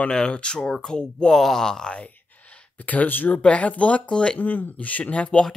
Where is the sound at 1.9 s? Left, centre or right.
Left.